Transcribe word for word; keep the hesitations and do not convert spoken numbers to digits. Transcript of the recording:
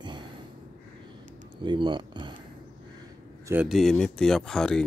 lima. Jadi ini tiap hari.